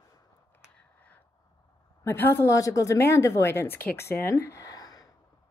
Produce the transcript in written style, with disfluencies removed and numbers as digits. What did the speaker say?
My pathological demand avoidance kicks in.